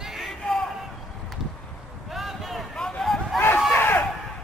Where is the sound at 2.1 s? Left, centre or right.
Centre.